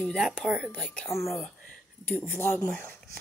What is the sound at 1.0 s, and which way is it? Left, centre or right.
Speech, centre.